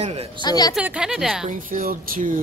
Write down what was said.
Canada. So yeah, to Canada. From Springfield to